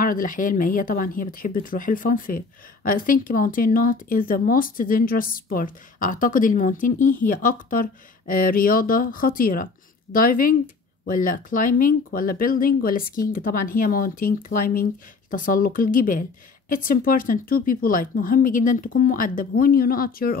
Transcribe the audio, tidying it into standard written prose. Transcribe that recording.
معرض الأحياء المائية، طبعا هي بتحب تروح ال funfair. I think mountain نقط is the most dangerous sport. أعتقد ال mountain إيه هي أكتر رياضة خطيرة. Diving ولا climbing ولا building ولا skiing؟ طبعا هي mountain climbing، تسلق الجبال. It's important to be polite، مهم جدا تكون مؤدب، when you نقط your.